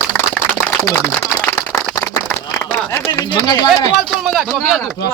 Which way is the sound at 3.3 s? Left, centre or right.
Left.